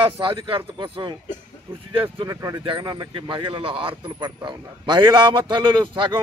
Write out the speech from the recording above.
సాధికారత కోసం కృషి చేస్తున్నటువంటి జగనన్నకి మహిళలు హారతులు పడతా ఉన్నారు. మహిళామ తల్లులు సగం.